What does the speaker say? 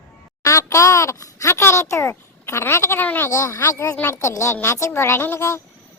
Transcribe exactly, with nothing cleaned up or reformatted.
Hacker hacker ಆಯ್ತು. ಕರ್ನಾಟಕದವನಾಗೆ hack use ಮಾಡ್ತಿಲ್ಲ, ನಾಚಿಕ್ ಬೋಲ ನಿನಗೆ.